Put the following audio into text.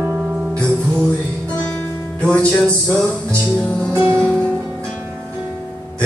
Đường vui đôi chân sớm chiều.